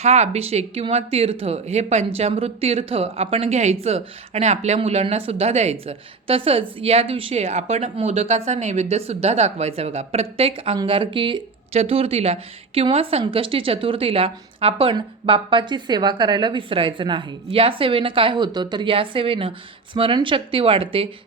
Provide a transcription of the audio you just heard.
हा अभिषेक किंवा तीर्थ, हे पंचामृत तीर्थ आपण घ्यायचं आणि आपल्या मुलांनासुद्धा द्यायचं. तसंच या दिवशी आपण मोदकाचा नैवेद्यसुद्धा दाखवायचा. बघा, प्रत्येक अंगारकी चतुर्थीला किंवा संकष्टी चतुर्थीला आपण बाप्पाची सेवा करायला विसरायचं नाही. या सेवेनं काय होतं तर या सेवेनं स्मरणशक्ती वाढते.